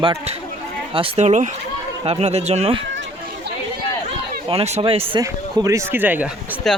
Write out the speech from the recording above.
But আসতে হলো আপনাদের জন্য। অনেক সবাই এসছে, খুব রিস্কি জায়গা। আস্তে।